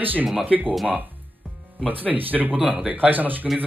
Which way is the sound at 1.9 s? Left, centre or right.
Right.